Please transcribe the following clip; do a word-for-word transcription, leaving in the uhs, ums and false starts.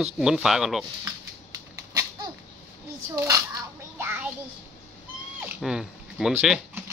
หมุนฝาก่อนลูก มีชูเอาไม่ได้ดิ อืมหมุนสิ